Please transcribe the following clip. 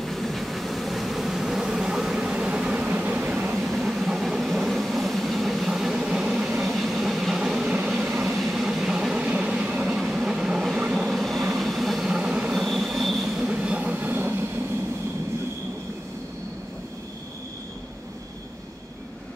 (no speech)